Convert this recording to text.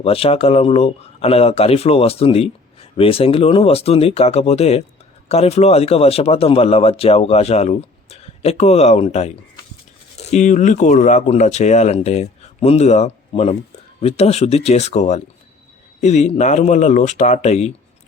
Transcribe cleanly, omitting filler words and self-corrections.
వర్షాకాలంలో అనగా ఖరీఫ్లో వస్తుంది, వేసంగిలోనూ వస్తుంది. కాకపోతే ఖరీఫ్లో అధిక వర్షపాతం వల్ల వచ్చే అవకాశాలు ఎక్కువగా ఉంటాయి. ఈ ఉల్లికోడు రాకుండా చేయాలంటే ముందుగా మనం విత్తన శుద్ధి చేసుకోవాలి. ఇది నారుమళ్ళలో స్టార్ట్ అయ్యి.